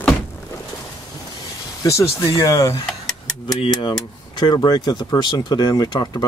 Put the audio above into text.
This is the trailer brake that the person put in. We talked about.